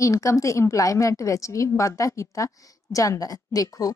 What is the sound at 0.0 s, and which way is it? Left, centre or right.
A woman's voice, left.